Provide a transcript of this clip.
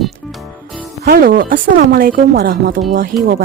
Halo, assalamualaikum warahmatullahi wabarakatuh.